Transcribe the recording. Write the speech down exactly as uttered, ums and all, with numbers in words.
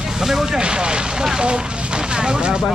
啥物讲这会快？